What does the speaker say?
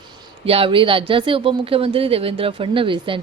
यावेळी राज्याचे उपमुख्यमंत्री देवेंद्र फडणवीस.